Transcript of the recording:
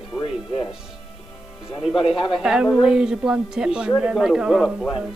Breathe this. Does anybody have a hamburger? I only use a blunt tip blender, Be sure to go to might go wrong.